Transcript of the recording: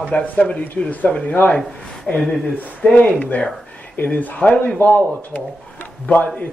Of that 72 to 79, and it is staying there. It is highly volatile, but it